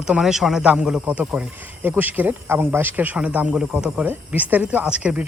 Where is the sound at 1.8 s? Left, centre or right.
Right.